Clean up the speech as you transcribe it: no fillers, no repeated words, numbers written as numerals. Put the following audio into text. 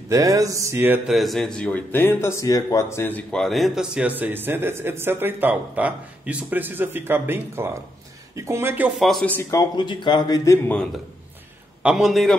Se é 380, se é 440, se é 600, etc e tal, tá? Isso precisa ficar bem claro. E como é que eu faço esse cálculo de carga e demanda? A maneira